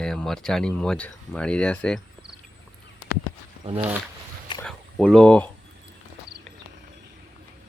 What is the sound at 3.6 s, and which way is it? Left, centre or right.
Speech, right.